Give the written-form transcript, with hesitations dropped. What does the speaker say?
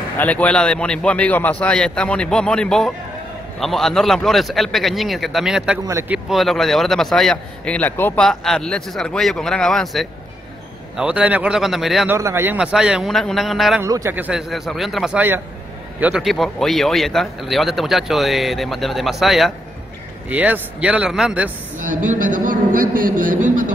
A la escuela de Monimbó, amigos, Masaya, está Monimbó, Monimbó. Vamos a Norlan Flores, el pequeñín, que también está con el equipo de los gladiadores de Masaya en la Copa Alexis Argüello con gran avance. La otra vez me acuerdo cuando miré a Norlan allá en Masaya en una gran lucha que se desarrolló entre Masaya y otro equipo. Oye, oye, está el rival de este muchacho de Masaya. Y es Gerald Hernández. Vladimir Matamoros, Vladimir.